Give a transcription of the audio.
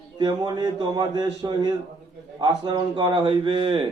তেমনি তোমাদের সহিত আচরণ করা হইবে।